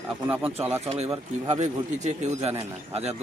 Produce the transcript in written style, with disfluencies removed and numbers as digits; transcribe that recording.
আপন আপন চলাচল এবার কিভাবে ঘটিছে কেউ জানে না। হাজার।